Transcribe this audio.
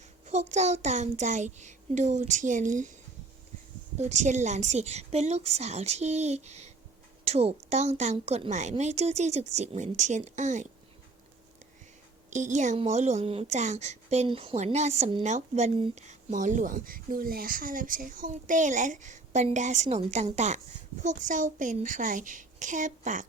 พวกเจ้าตามใจ ดูเทียนหลานสิ เป็นลูกสาวที่ถูกต้องตามกฎหมาย ไม่จู้จี้จุกจิกเหมือนเทียนอ้าย อีกอย่างหมอหลวงจางเป็นหัวหน้าสำนักหมอหลวง ดูแลข้ารับใช้ฮ่องเต้และบรรดาสนมต่างๆ พวกเจ้าเป็นใคร แค่ปาก